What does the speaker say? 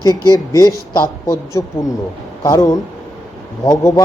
থেকে বেশ তাৎপর্যপূর্ণ, কারণ ভগবান।